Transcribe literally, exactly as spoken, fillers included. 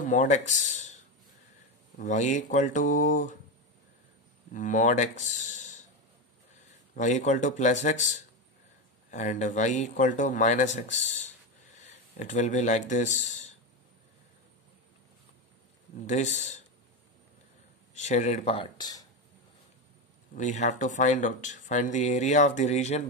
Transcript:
Mod x, y equal to mod x, y equal to plus x and y equal to minus x. It will be like this. This shaded part. We have to find out, find the area of the region.